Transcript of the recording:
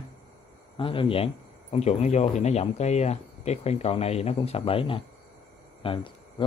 Đó, đơn giản. Con chuột nó vô thì nó dậm cái khoen tròn này thì nó cũng sập bẫy nè. Các